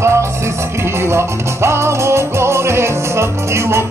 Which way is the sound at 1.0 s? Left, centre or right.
Right.